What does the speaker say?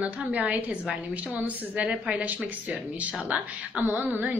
Anlatan bir ayet ezberlemiştim. Onu sizlere paylaşmak istiyorum inşallah. Ama onun